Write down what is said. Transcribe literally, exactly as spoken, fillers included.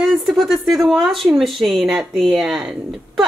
Is to put this through the washing machine at the end. But